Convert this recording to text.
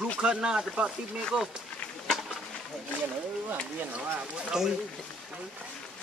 Lu khơn na, tơpă tip mê cô.